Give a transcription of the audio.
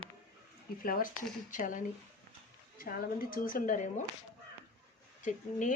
ఈ ఫ్లవర్స్ చూపించాలని చాలామంది చూసుండరేమో.